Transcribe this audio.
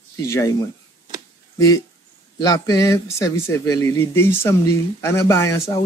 Pijay mwen. Mé lapen sèvis èvè li, li déyi sanmdi, adan bayan sa.